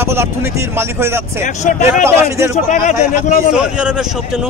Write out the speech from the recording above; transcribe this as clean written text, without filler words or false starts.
অর্থনীতির মালিক হয়ে যাচ্ছে। 100 টাকা দেন, 200 টাকা দেন, এগুলো বলে। সৌদি আরবের সবচেয়ে।